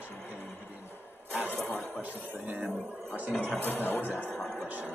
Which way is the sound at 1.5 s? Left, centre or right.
Left.